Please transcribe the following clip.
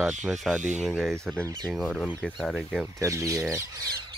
रात में शादी में गए सुरेंद्र सिंह और उनके सारे गेहूँ चल लिए हैं।